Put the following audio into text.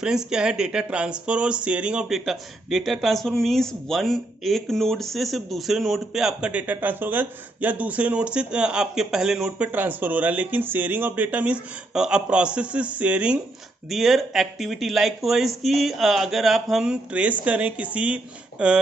Difference क्या है data transfer और sharing of data? Data transfer means one एक नोड से सिर्फ दूसरे नोड पे आपका डेटा ट्रांसफर होगा या दूसरे नोड से आपके पहले नोड पे ट्रांसफर हो रहा है। लेकिन sharing of data means a process is sharing their activity. Likewise की अगर आप हम ट्रेस करें किसी